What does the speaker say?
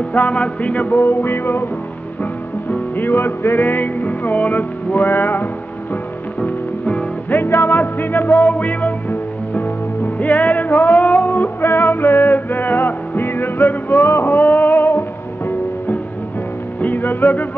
Time I seen the boll weevil, he was sitting on a square. Next time I seen the boll weevil, he had his whole family there. He's a looking for a home. He's a looking.